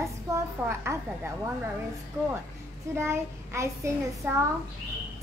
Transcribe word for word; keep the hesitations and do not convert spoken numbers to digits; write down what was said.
Four for After One Primary School. Today I sing a song.